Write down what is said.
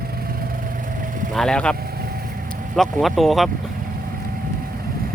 มาแล้วครับ ล็อกหัวโตครับ